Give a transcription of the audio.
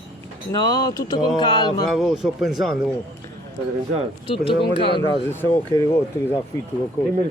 No, tutto con calma. Cavolo, sto pensando mo. State pensando? Tutto con calma. Andare, se sta qualche ricotta che si affitto qualcosa.